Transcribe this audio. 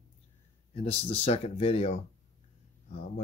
And this is the second video. I'm going